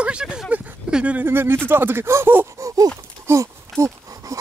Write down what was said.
Nee, nee, nee, nee, niet het water in. Oh, oh, oh, oh.